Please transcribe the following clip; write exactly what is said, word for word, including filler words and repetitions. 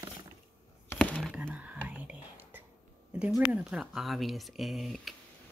And we're gonna hide it. And then we're gonna put an obvious egg.